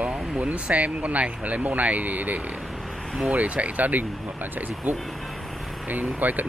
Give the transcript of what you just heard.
Muốn xem con này và lấy màu này để mua để chạy gia đình hoặc là chạy dịch vụ. Em quay cận.